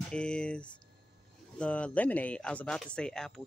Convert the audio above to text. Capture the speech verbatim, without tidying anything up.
is the lemonade. I was about to say apple.